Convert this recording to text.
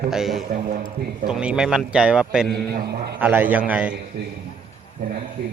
ไอ ตรงนี้ไม่มั่นใจว่าเป็นอะไรยังไง